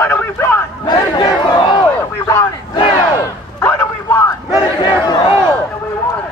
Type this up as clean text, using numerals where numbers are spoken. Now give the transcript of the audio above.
What do we want? Medicare for all! What do we want it? Now! What do we want? Medicare for all! What do we want it?